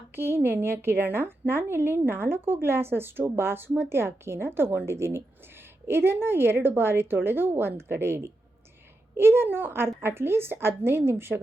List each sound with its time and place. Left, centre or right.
0.2 s a woman's voice: right